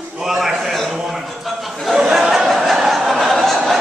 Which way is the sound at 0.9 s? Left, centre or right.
Centre.